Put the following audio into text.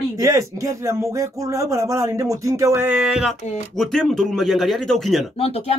Yes, ngethira mugekuru na barabarani ndi mutinke wega. Guti muntu rumagia ngari arite ukinyana. Nontu kia.